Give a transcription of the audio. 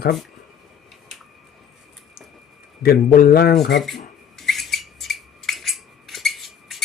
ครับ เด่นบนล่างครับ